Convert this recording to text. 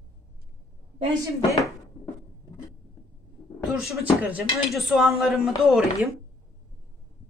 Ben şimdi turşumu çıkaracağım. Önce soğanlarımı doğrayayım.